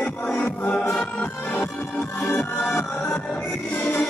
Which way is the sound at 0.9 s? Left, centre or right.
Left.